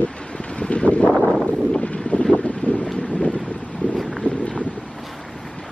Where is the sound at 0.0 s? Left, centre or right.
Left.